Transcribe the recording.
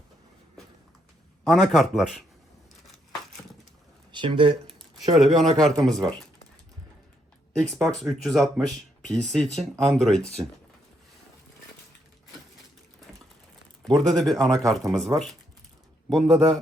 Anakartlar. Şimdi şöyle bir anakartımız var. Xbox 360 PC için, Android için. Burada da bir anakartımız var. Bunda da